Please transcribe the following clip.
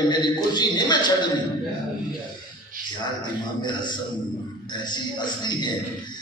मेरी कुर्सी नहीं मैं छड़नी। यार इमाम हसन ऐसी हस्ती है।